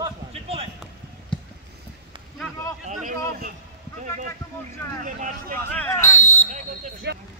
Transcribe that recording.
Ale tego kurde mać te.